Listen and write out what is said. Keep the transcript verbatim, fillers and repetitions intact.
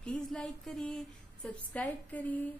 Please like करिए, subscribe करिए।